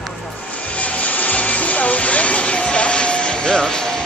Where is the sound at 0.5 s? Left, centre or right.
Left.